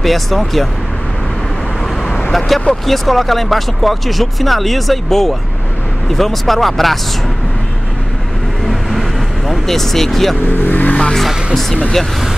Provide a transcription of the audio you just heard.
Peças estão aqui, ó. Daqui a pouquinho eles colocam lá embaixo no Córrego Tijuco, finaliza e boa. E vamos para o abraço. Vamos descer aqui, ó. Passar aqui por cima aqui, ó.